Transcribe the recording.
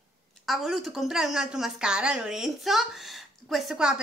Ha voluto comprare un altro mascara, Lorenzo, questo qua.